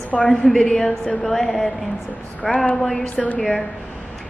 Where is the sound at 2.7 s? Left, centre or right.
Centre.